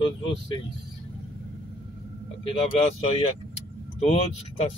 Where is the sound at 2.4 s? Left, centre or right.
Left.